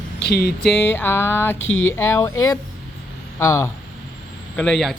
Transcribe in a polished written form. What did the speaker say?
ขี่ JR ขี่ LS ก็เลยอยาก